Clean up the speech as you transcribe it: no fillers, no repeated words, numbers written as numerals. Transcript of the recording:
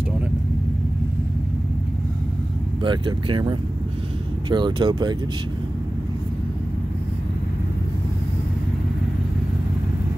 On it. Backup camera, trailer tow package.